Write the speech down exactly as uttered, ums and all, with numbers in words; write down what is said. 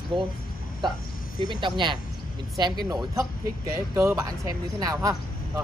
Vô tận phía bên trong nhà mình xem cái nội thất thiết kế cơ bản xem như thế nào ha. Rồi.